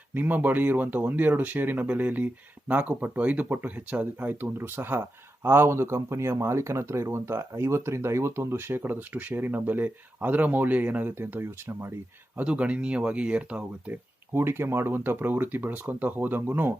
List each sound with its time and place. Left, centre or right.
0.1 s speech: right
12.4 s speech: centre
14.3 s speech: right